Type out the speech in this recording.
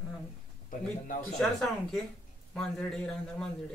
मी तुषार साळुंखे, मांजर्डे, राहणार मांजर्डे.